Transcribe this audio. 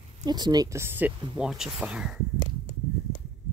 It's neat to sit and watch a fire.